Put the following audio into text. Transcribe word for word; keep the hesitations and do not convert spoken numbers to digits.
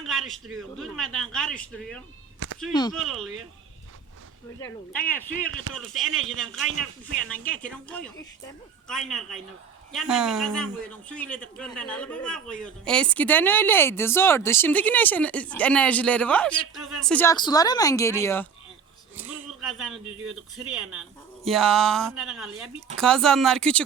Karıştırıyor, durmadan karıştırıyor. Suyu bol oluyor. Güzel oluyor. Eğer suyu kıt olursa enerjiden kaynar kufuyandan getirin koyun. İşte bu. Kaynar kaynar. Yanına bir kazan koyuyordun. Suyu iledik ondan alıp ona koyuyordun. Eskiden öyleydi, zordu. Şimdi güneş en- enerjileri var. Dört kazan Sıcak sular hemen geliyor. Bulgur kazanı düzüyorduk sırayla. Ya Onların alıya bir kazanlar küçük.